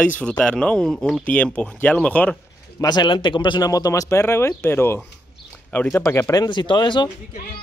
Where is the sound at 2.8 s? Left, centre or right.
Left.